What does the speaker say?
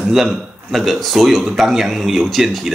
认那个所有的当阳奴有见体的。